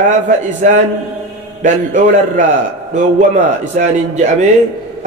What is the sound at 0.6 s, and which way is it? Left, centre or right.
A man's voice, right.